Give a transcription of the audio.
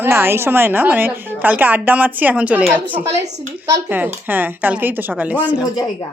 না, এই সময় না, মানে কালকে আড্ডা মারছি, এখন চলে যাচ্ছি। সকালে এসেছিলি কালকে? হ্যাঁ হ্যাঁ, কালকেই তো সকালে এসেছিলাম। জায়গা।